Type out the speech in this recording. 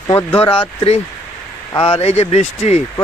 মধ্যরাত্রি, আর এই যে বৃষ্টি।